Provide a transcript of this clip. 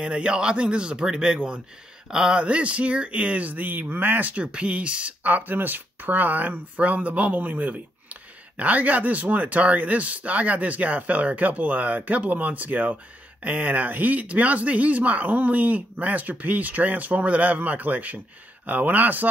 And y'all, I think this is a pretty big one. This here is the Masterpiece Optimus Prime from the Bumblebee movie. Now, I got this one at Target. I got this guy feller a couple of months ago. And he, to be honest with you, he's my only Masterpiece Transformer that I have in my collection. When I saw